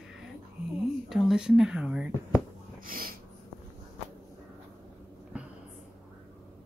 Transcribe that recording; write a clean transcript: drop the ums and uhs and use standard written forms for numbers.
Hey, don't listen to Howard.